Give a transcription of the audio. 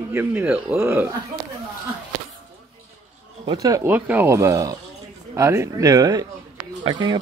You giving me that look? What's that look all about? I didn't do it. I can't.